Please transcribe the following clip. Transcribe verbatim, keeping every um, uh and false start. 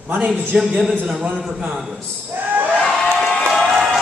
My name is Jim Gibbons, and I'm running for Congress.